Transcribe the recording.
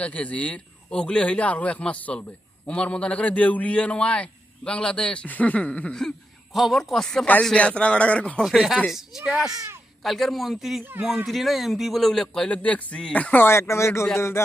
কেজির, ওগুলো হইলে আরো এক মাস চলবে। ওমার মতন করে দেউলিয়া নয় বাংলাদেশ। খবর কষ্ট পাচ্ছে। কাল বেসরা বেড়া করে খবর হইছে। শেষ। কালকের মন্ত্রী, মন্ত্রী না এমপি বলে উল্লেখ কইলে দেখছি। ও, একটা মেয়ে ঢোল ঢোল।